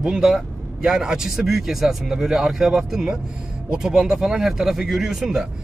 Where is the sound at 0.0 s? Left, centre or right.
Centre.